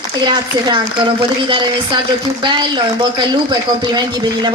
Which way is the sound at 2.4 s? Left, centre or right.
Centre.